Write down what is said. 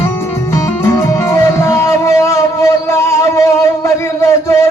બોલાવો બોલાવો મારી.